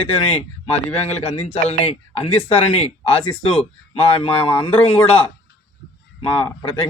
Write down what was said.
అయితేనే మా దివ్యాంగులకు అందించాలని, అందిస్తారని ఆశిస్తూ మా అందరం కూడా మా ప్రత్యేక.